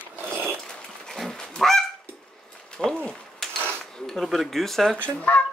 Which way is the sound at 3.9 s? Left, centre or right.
Centre.